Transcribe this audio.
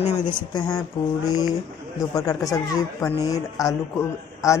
में देख सकते हैं पूरी, दो प्रकार का सब्जी, पनीर, आलू को आलू।